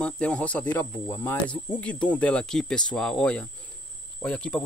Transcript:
É uma roçadeira boa, mas o guidão dela aqui, pessoal, olha. Olha aqui para